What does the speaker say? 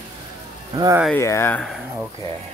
Oh, yeah, okay.